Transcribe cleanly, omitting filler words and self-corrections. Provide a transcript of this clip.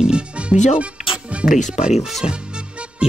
Взял, да испарился. И